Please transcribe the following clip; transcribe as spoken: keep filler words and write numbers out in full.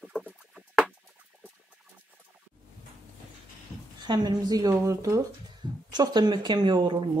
Xəmirimizi yoğurduq. Çox da möhkəm yoğrulmur.